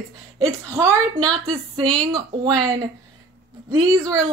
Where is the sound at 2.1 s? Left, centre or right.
Centre.